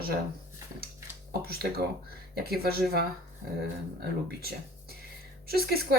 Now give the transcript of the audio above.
Że oprócz tego, jakie warzywa lubicie. Wszystkie składniki.